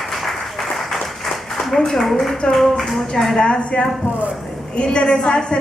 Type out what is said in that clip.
Mucho gusto, muchas gracias por interesarse.